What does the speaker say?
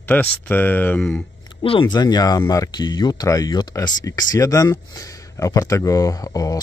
Test urządzenia marki Jutray JSX1 opartego o